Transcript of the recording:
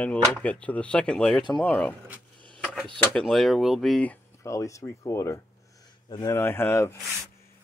And we'll get to the second layer tomorrow. The second layer will be probably 3/4. And then I have